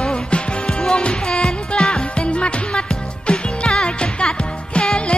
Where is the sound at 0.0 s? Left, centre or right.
Left.